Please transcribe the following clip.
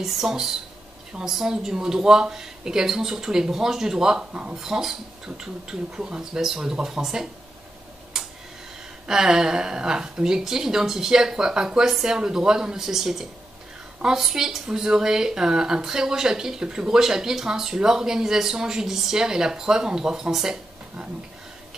Sens, différents sens du mot droit et quelles sont surtout les branches du droit en France. Tout le cours se base sur le droit français. Voilà. Objectif, identifier à quoi sert le droit dans nos sociétés. Ensuite, vous aurez un très gros chapitre, le plus gros chapitre, sur l'organisation judiciaire et la preuve en droit français. Voilà, donc,